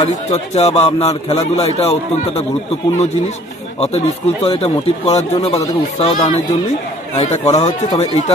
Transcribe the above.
শরীরচর্চা বা আপনার খেলাধুলা এটা অত্যন্ত একটা গুরুত্বপূর্ণ জিনিস। অতএব স্কুল স্তরে এটা মোটিভ করার জন্য বা তাদেরকে উৎসাহ দানের জন্যই এটা করা হচ্ছে। তবে এটা